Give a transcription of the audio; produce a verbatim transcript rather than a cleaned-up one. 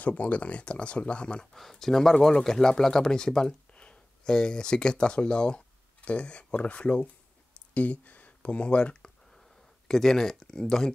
Supongo que también estarán soldadas a mano. Sin embargo, lo que es la placa principal eh, sí que está soldado eh, por reflow, y podemos ver que tiene dos.